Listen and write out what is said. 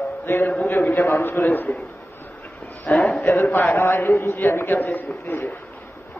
যেখানে বুকে পিঠে মানুষ করেছে, হ্যাঁ, এদের পায়খানা এসে আমি কাছে।